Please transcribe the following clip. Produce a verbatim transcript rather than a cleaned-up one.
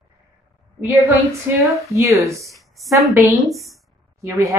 We are going to use some beans. Here we have.